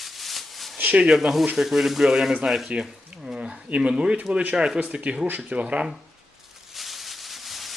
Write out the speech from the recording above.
Ще є одна грушка, яку я люблю, але я не знаю, як її іменують, величають. Ось такі груші, кілограм.